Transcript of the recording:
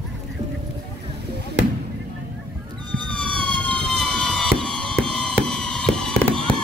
(no speech)